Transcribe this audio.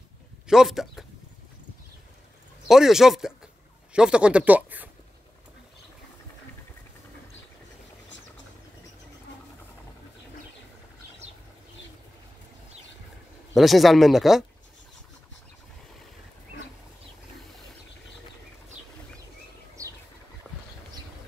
شفتك اوريو، شفتك شفتك وانت بتقف. بلاش نزعل منك. ها.